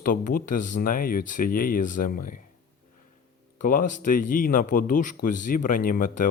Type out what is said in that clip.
Бути з нею цієї зими, класти їй на подушку зібрані.